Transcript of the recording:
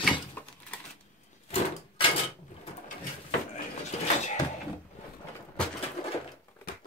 Just